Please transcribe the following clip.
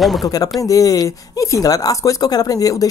Bomba que eu quero aprender. Enfim, galera, as coisas que eu quero aprender, eu deixo.